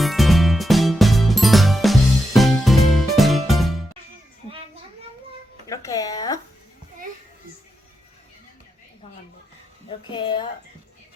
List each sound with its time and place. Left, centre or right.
0.0 s music: centre
5.6 s music: centre
10.1 s a sound: centre